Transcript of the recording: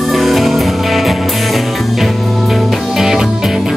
(no speech)